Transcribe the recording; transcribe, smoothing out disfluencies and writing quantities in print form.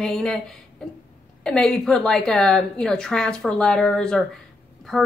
Paint it and maybe put like a, you know, transfer letters or